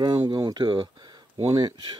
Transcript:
Drum going to a 1-inch.